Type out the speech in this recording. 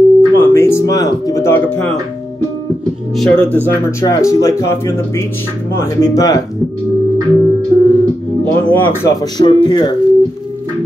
Come on, mate, smile. Give a dog a pound. Shout out to Zymer Tracks. You like coffee on the beach? Come on, hit me back. Long walks off a short pier.